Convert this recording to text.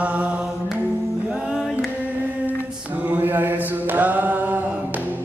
Damu ya Yesu, Damu ya Yesu, damu.